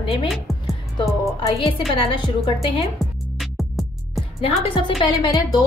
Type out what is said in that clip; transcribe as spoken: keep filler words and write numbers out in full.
में। तो आइए इसे बनाना शुरू करते हैं। यहाँ पे सबसे पहले मैंने दो।